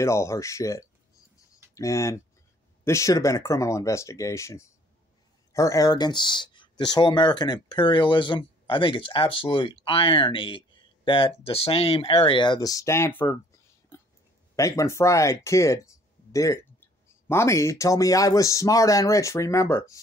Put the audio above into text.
All her shit. And this should have been a criminal investigation. Her arrogance, this whole American imperialism, I think it's absolute irony that the same area, the Stanford Bankman-Fried kid, there, Mommy told me I was smart and rich, remember.